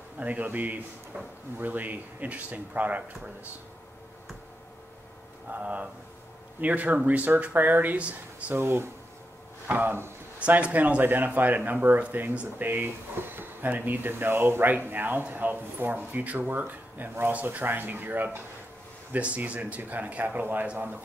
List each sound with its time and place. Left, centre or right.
0.2 s speech: right
5.5 s speech: right
8.5 s speech: right
10.4 s speech: right